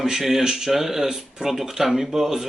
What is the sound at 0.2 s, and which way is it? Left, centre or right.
A man's voice, centre.